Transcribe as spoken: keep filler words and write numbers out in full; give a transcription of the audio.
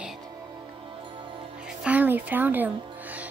I finally found him.